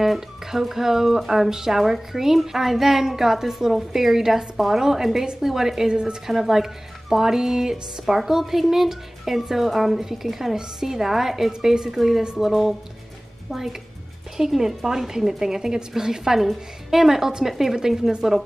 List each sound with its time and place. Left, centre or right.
0.0 s speech: centre
6.2 s a woman's voice: centre